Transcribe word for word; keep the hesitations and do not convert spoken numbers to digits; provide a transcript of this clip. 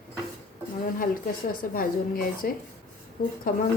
म्हणून हलकंसं असं भाजून घ्यायचं आहे. खूप खमंग.